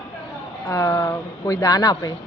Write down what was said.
કોઈ દાન આપે.